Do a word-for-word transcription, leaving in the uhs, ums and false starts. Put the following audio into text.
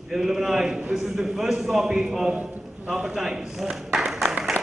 Dear alumni, this is the first copy of Thapar Times.